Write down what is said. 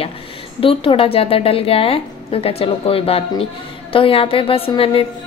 दूध थोड़ा ज़्यादा डल गया है, मैं कहा चलो कोई बात नहीं। तो यहाँ पे बस मैंने